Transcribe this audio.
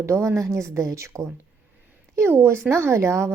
Гніздечко. І ось на галявині.